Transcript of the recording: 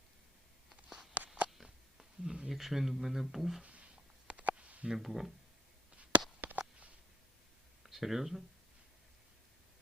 Ну, якщо він в мене був, не було. Серйозно?